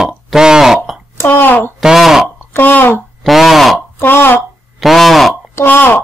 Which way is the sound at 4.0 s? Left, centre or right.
Left.